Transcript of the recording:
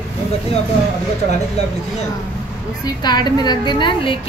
Ma'am रखिए, आप अगला चढ़ाने के लिए आप लिखी हैं। हाँ, उसी कार्ड में रख देना, लेकिन।